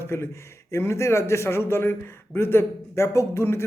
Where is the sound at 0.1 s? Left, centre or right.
Left.